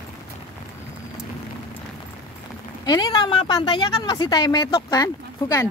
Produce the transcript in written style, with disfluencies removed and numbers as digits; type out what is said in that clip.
Ini nama pantainya kan masih Taimetok kan? Bukan?